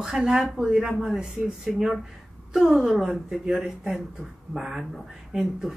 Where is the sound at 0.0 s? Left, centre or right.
Centre.